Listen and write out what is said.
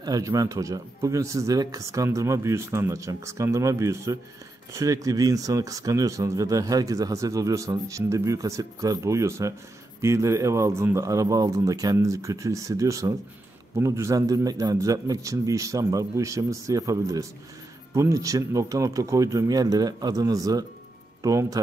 Ercüment Hoca. Bugün sizlere kıskandırma büyüsünü anlatacağım. Kıskandırma büyüsü, sürekli bir insanı kıskanıyorsanız ve da herkese haset oluyorsanız, içinde büyük hasetlikler doğuyorsa, birileri ev aldığında, araba aldığında kendinizi kötü hissediyorsanız, bunu düzendirmek, yani düzeltmek için bir işlem var. Bu işlemi size yapabiliriz. Bunun için nokta nokta koyduğum yerlere adınızı, doğum